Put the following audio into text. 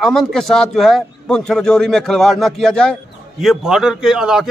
अमन के साथ जो है पुंछ रजौरी में खिलवाड़ ना किया जाए। ये बॉर्डर के इलाके।